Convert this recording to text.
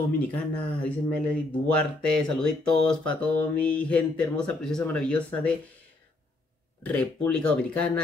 Dominicana, dice Melody Duarte, saluditos para toda mi gente hermosa, preciosa, maravillosa de República Dominicana.